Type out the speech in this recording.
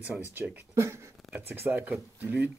Jetzt habe ich es gecheckt. Er hat gesagt, die Leute,